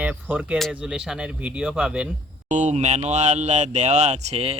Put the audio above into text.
4K রেজুলেশনের video পাবেন। Manual দেওয়া আছে।